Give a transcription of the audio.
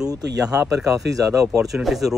तो यहाँ पर काफ़ी ज़्यादा अपॉर्चुनिटीज़।